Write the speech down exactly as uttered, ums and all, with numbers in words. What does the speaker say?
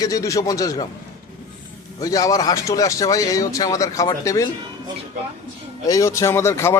KG দুশো পঞ্চাশ গ্রাম। ওই যে আবার হাঁস চলে আসছে ভাই। এই হচ্ছে আমাদের খাবার টেবিল, এই হচ্ছে আমাদের খাবার।